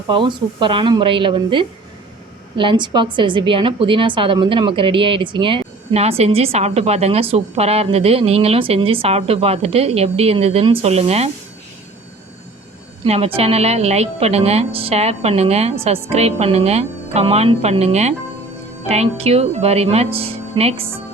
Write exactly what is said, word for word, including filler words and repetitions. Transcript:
சூப்பரான முறையில் வந்து லஞ்ச் பாக்ஸ் ரெசிபியான புதினா சாதம் வந்து நமக்கு ரெடி ஆகிடுச்சிங்க. நான் செஞ்சு சாப்பிட்டு பார்த்தேங்க, சூப்பராக இருந்தது. நீங்களும் செஞ்சு சாப்பிட்டு பார்த்துட்டு எப்படி இருந்ததுன்னு சொல்லுங்கள். நம்ம சேனலை லைக் பண்ணுங்கள், ஷேர் பண்ணுங்கள், சப்ஸ்கிரைப் பண்ணுங்கள், கமெண்ட் பண்ணுங்கள். Thank you very much. Next.